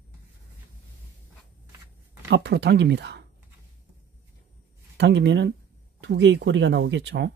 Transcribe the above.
앞으로 당깁니다. 당기면은 두 개의 고리가 나오겠죠.